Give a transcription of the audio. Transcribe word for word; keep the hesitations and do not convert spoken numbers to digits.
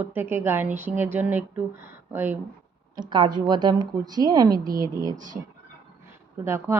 থেকে গার্নিশিংয়ের জন্য একটু ওই কাজু বাদাম কুচিয়ে আমি দিয়ে দিয়েছি। তো দেখো।